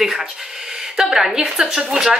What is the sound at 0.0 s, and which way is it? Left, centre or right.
Speech, centre.